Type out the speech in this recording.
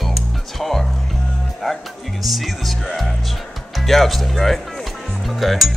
It's hard. You can see the scratch. Gouged it, right? Okay.